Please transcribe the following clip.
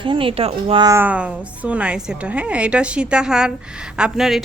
এটা wow, so nice এটা। হ্যাঁ, এটা সীতাহার আপনার।